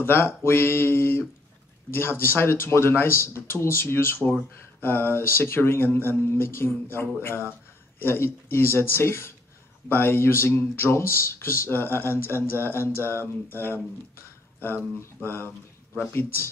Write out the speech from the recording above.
That we have decided to modernize the tools we use for securing and making our EEZ safe by using drones and rapid.